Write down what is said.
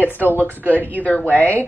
It still looks good either way.